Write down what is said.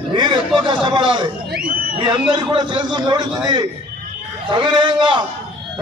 మీరు ఎక్కువ కష్టపడాలి. మీ అందరికీ కూడా తెలుసు జోడించింది సవినయంగా.